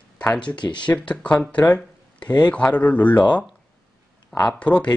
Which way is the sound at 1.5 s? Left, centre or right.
Centre.